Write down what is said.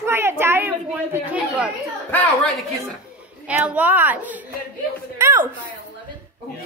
My entire one cake. Pow, right in the kisser. And watch. Ooh.